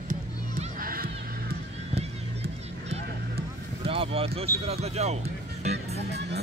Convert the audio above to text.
Brawo, ale co się teraz zadziało?